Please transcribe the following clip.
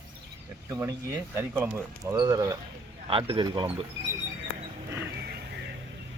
8 மணிக்கு கறி குழம்பு, முதல் தடவை ஆட்டுக்கறி குழம்பு.